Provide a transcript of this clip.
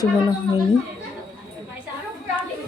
বলা হয়নি।